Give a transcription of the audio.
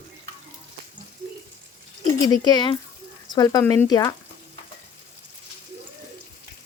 ಈಗ ಇದಕ್ಕೆ ಸ್ವಲ್ಪ ಮೆಂತ್ಯ.